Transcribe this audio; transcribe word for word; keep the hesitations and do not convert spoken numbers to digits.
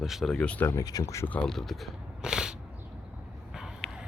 Arkadaşlara göstermek için kuşu kaldırdık.